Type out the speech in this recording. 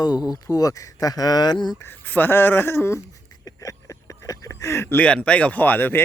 พวกทหารฝรั่ง เลื่อนไปก็พ้อแต่เพล